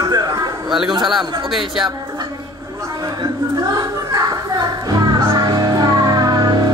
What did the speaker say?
Waalaikumsalam. Oke, siap.